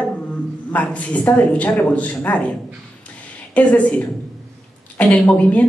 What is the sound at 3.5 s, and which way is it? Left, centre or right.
A woman's voice, centre.